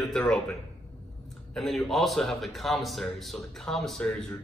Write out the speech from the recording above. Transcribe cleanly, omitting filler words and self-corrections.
That they're open. And then you also have the commissaries. So the commissaries are